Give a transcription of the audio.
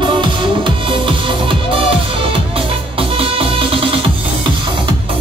(no speech)